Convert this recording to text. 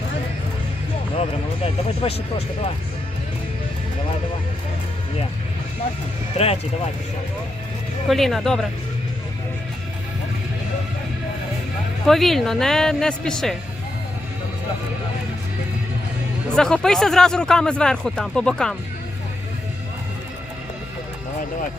Добре, молодець. Давай, давай ще трошки, давай. Давай, давай. Є. Третій, давай, пішов. Коліна, добре. Повільно, не спіши. Захопися зразу руками зверху там, по бокам. Давай, давай.